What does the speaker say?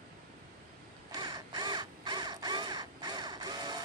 (no speech)